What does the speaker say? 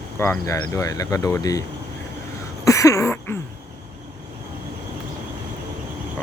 กว้างใหญ่ด้วยแล้วก็ดูดี